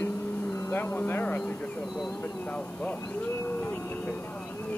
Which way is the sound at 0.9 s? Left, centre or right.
Left.